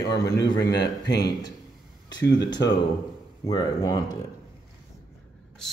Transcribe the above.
Are maneuvering that paint to the toe where I want it.